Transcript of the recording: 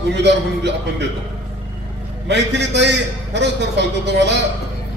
उमेदवार म्हणून आपण देतो. मैथिलीताई, खरंच तर सांगतो तुम्हाला.